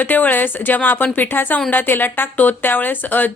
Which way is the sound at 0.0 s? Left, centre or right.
Left.